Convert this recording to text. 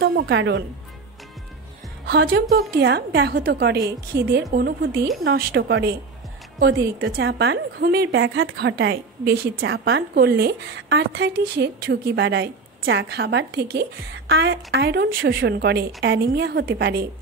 কারণ। হজম প্রক্রিয়া ব্যাহত করে, খিদের অনুভূতি নষ্ট করে। অতিরিক্ত চা পান ঘুমের ব্যাঘাত ঘটায়। বেশি চা পান করলে আর্থ্রাইটিসের ঝুঁকি বাড়ায়। চা খাবার থেকে আয়রন শোষণ করে, অ্যানিমিয়া হতে পারে।